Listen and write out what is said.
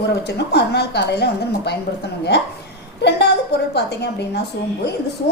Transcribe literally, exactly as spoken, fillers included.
ஊற வச்சிடணும். மறுநாள் காலையில் வந்து நம்ம பயன்படுத்தணுங்க. ரெண்டாவது பொருள் பார்த்தீங்க அப்படின்னா சோம்பு. இந்த சோம்பு.